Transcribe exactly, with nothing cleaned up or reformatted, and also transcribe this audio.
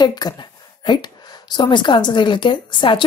करना है, राइट। सो हम इसका आंसर देख लेते हैं।